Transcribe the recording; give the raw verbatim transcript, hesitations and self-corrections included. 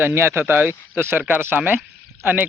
અન્યાય થતા હોય તો સરકાર સામે અનેક.